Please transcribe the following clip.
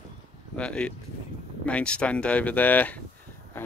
The main stand over there.